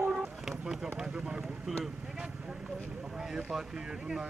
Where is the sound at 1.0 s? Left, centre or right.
Centre.